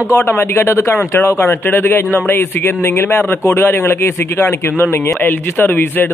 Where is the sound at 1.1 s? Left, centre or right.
Left.